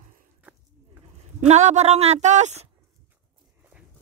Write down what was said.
Nol apa 200?